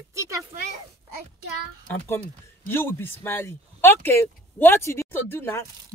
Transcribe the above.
I'm coming. You will be smiling. Okay, what you need to do now?